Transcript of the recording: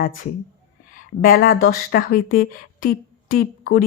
আছে। বেলা 10টা হইতে টিপ টিপ করিয়া।